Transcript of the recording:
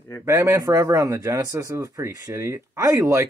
Batman Forever on the Genesis, it was pretty shitty. I like